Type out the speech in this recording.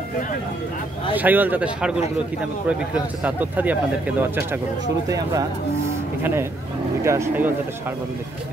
সাইওয়াল জাতের ষাঁড় গরুগুলো কী দামে ক্রয় বিক্রয় হচ্ছে তার তথ্যাদি আপনাদেরকে দেওয়ার চেষ্টা করব। শুরুতেই আমরা এখানে দুইটা সাইওয়াল জাতের ষাঁড় গরু দেখতেছি।